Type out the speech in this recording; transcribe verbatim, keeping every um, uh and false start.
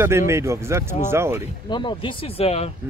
Are they made of? Is that Muzaoli? No, no, this is a.